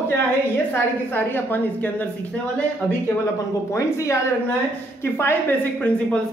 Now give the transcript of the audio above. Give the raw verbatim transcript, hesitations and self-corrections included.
क्या है, ये सारी की सारी अपन इसके अंदर सीखने वाले हैं। अभी केवल अपन को पॉइंट्स ही याद रखना है कि five basic principles.